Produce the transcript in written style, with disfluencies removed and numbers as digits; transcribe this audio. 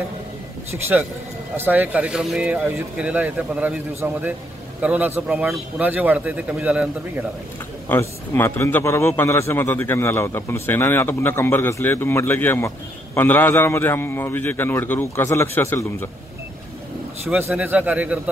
शिक्षक असा एक कार्यक्रम मी आयोजित केलेला आहे. येत्या 15-20 दिवसामध्ये करोनाचं प्रमाण पुन्हा जे वाढतंय ते कमी झाल्यानंतर मी घेणार आहे. म्हात्रेंचा पराभव 1500 मताधिक्याने झाला होता, पण सेनाने आता पुन्हा कंबर कसली आहे. तुम्ही म्हटलं की 15,000मध्ये हा विजय कन्वर्ट करू, कसं लक्ष असेल तुमचं? शिवसेनेचा कार्यकर्ता.